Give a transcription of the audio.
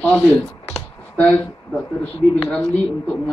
Fadil Ustaz Dr. Rushdi bin Ramli untuk.